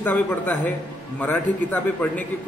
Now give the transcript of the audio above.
किताबें पढ़ता है, मराठी किताबें पढ़ने की।